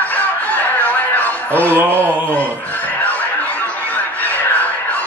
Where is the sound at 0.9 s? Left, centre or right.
Left.